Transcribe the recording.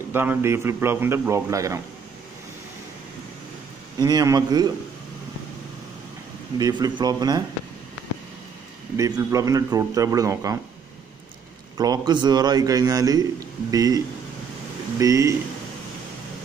ഇതാണ് D flip ഫ്ലോപ്പിന്റെ block diagram. ഇനി നമുക്ക് ഡി ഫ്ലിപ്പ് ഫ്ലോപ്പിന്റെ ട്രൂത്ത് ടേബിൾ നോക്കാം. ക്ലോക്ക് 0 ആയി കഴിഞ്ഞാൽ ഡി ഡി.